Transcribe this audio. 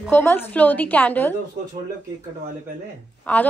Komal, blow the candle. तो उसको छोड़ ले, केक कटवा ले पहले। आ जाओ।